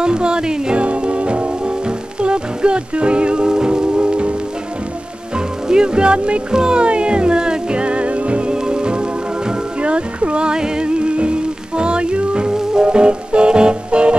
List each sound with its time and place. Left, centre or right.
0.0 s music: right
0.7 s music: right
5.7 s speech: right
6.5 s music: right
8.5 s music: right
10.5 s music: right